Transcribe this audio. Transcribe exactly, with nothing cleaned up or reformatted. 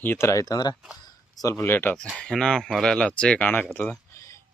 ಈ ಥರ ಆಯ್ತಂದ್ರೆ ಸ್ವಲ್ಪ ಲೇಟ್ ಆಯ್ತು. ಇನ್ನು ಹೊಲ ಎಲ್ಲ ಹಚ್ಚಿ ಕಾಣಕತ್ತದ.